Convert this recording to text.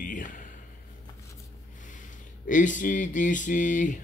AC, DC.